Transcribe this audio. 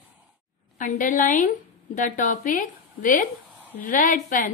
Underline the topic with red pen.